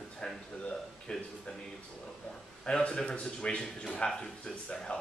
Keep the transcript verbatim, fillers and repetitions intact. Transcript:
Attend to the kids with the needs a little more. I know it's a different situation because you have to, because it's their health.